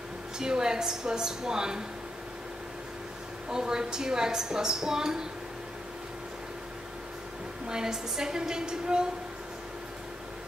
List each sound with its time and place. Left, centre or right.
0.4 s a woman's voice: centre
3.4 s a woman's voice: centre
7.6 s a woman's voice: centre